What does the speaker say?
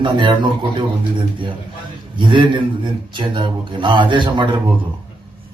ನಾನು 200 ಕೋಟಿ ಬಂದಿದೆ ಅಂತೀಯ. ಇದೇ ನಿನ್ ಚೇಂಜ್ ಆಗ್ಬೇಕು. ನಾ ಆದೇಶ ಮಾಡಿರ್ಬೋದು.